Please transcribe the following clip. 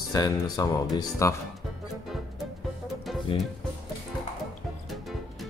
Sand some of this stuff. Okay.